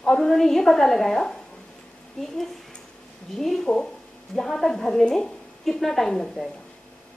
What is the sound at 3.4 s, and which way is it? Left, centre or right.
A woman's voice, centre.